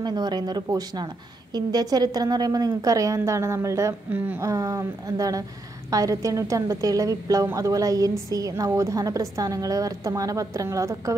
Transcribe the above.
എന്ന് പറയുന്ന ഒരു പോർഷനാണ്. ഇന്ത്യ ചരിത്രം എന്ന് പറയുമ്പോൾ നിങ്ങൾക്കറിയാം എന്താണ് നമ്മളുടെ എന്താണ് 1857 വിപ്ലവം, അതുപോലെ INC, നവോത്ഥാന പ്രസ്ഥാനങ്ങൾ, വർത്തമാന പത്രങ്ങൾ, അതൊക്കെ.